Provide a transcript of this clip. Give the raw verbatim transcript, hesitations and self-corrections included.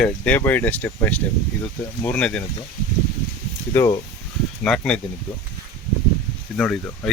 Day by day, step by step. ಇದು ತ- ಮೂರನೇ ದಿನದ್ದು, ಇದು ನಾಲ್ಕನೇ ದಿನದ್ದು. ಇದು ನೋಡಿ, ಇದು.